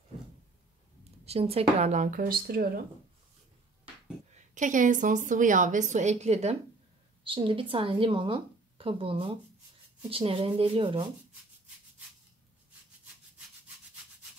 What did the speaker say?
Şimdi tekrardan karıştırıyorum. Keke en son sıvı yağ ve su ekledim. Şimdi bir tane limonun kabuğunu içine rendeliyorum.